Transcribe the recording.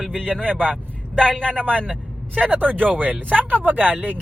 Villanueva dahil nga naman, Senator Joel, saan ka ba galing?